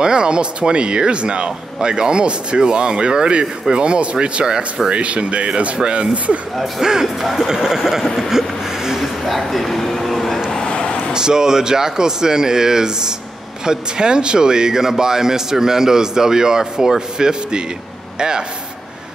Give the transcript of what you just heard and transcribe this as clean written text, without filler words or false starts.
Going on almost 20 years now, like almost too long. We've almost reached our expiration date as friends. Actually, we just backdated it a little bit. So the Jackelson is potentially gonna buy Mr. Mendo's WR450 F.